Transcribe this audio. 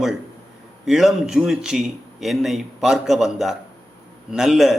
இளம் ஜூனிச்சி என்னை பார்க்க வந்தார். நல்ல